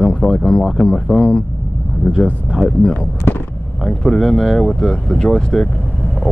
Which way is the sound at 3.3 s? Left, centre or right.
Left.